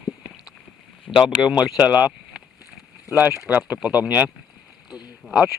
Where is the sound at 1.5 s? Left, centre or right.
Right.